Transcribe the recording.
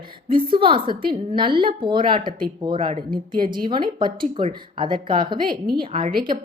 விசுவாசத்தின் நல்ல போராட்டத்தை போராடு, நித்திய ஜீவனை பற்றிக்கொள், அதற்காகவே நீ அழைக்க.